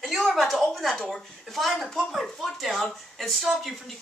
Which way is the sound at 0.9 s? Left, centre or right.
Centre.